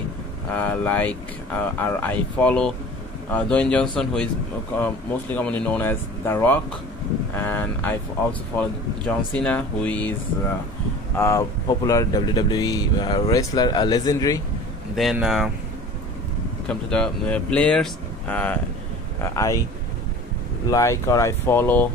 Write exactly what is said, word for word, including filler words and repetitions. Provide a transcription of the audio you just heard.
Uh, like uh, or I follow uh, Dwayne Johnson, who is uh, mostly commonly known as The Rock, and I also follow John Cena, who is uh, a popular W W E uh, wrestler, a legendary. Then uh, come to the uh, players. Uh, I like or I follow.